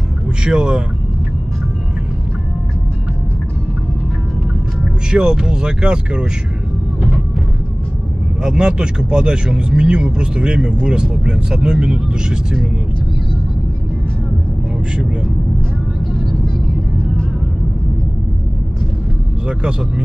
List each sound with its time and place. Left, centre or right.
0.4 s speech: centre
5.1 s speech: centre
8.4 s speech: centre
19.4 s speech: right